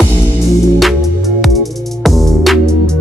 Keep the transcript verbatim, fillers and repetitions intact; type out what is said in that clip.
(no speech)